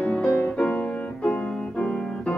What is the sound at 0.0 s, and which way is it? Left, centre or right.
Music, left.